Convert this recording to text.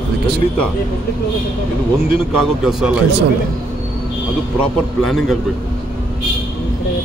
ಖಂಡಿತ ಇದು ಒಂದಿನಕ್ಕಾಗೋ ಕೆಲಸ ಅಲ್ಲ, ಅದು ಪ್ರಾಪರ್ ಪ್ಲಾನಿಂಗ್ ಆಗಬೇಕು.